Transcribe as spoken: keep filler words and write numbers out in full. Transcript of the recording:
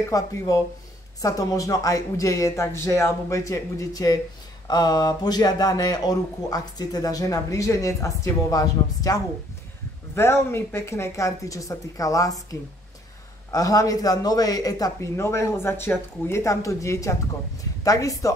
Prekvapivo sa to možno aj udeje, takže alebo budete, budete uh, požiadané o ruku, ak ste teda žena blíženec a ste vo vážnom vzťahu. Veľmi pekné karty, čo sa týka lásky. A hlavne teda novej etapy, nového začiatku, je tam to dieťatko. Takisto